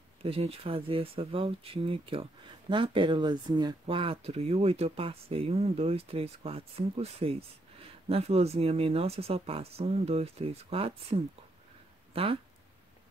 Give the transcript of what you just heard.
Pra gente fazer essa voltinha aqui, ó. Na pérolazinha 4 e 8, eu passei 1, 2, 3, 4, 5, 6. Na florzinha menor, você só passa 1, 2, 3, 4, 5, tá?